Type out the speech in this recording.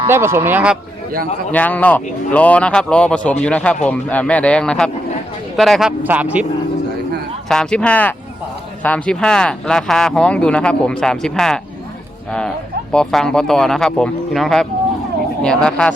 ได้ผสมหรือยังครับ ยังครับ ยังเนาะรอนะครับ รอผสมอยู่นะครับ ผมแม่แดงนะครับ ก็ได้ครับ30 35 35ราคาฮ้องอยู่นะครับ ผม35ปอฟังปอต่อนะครับ ผมพี่น้องครับ เนี่ยราคา